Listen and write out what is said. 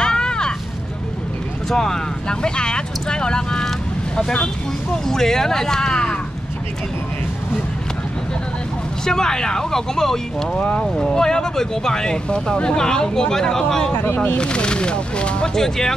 创啊？人欲爱啊，存在予人啊。后壁阁规个有咧啊，啦。啥物爱啦？我共讲欲予伊。我遐欲卖500呢。500，500你共我。我招一个人。